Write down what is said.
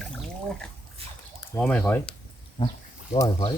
รอไม่ข่อย รอให้ข่อย